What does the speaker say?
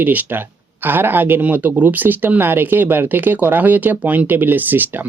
সিরিজটা। আর আগের মতো গ্রুপ সিস্টেম না রেখে এবার থেকে করা হয়েছে পয়েন্ট টেবিলের সিস্টেম।